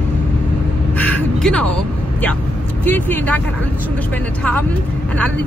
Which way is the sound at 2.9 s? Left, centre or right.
Centre.